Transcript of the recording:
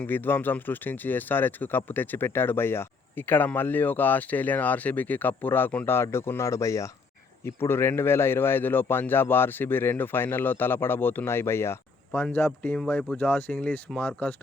విధ్వంసం సృష్టించి ఎస్ఆర్హెచ్కు కప్పు తెచ్చిపెట్టాడు భయ్యా. ఇక్కడ మళ్ళీ ఒక ఆస్ట్రేలియన్ ఆర్సీబీకి కప్పు రాకుండా అడ్డుకున్నాడు భయ్యా. ఇప్పుడు 2025లో పంజాబ్, ఆర్సీబీ రెండు ఫైనల్లో తలపడబోతున్నాయి భయ్యా. పంజాబ్ టీం వైపు జాష్ ఇంగ్లిస్, మార్కస్.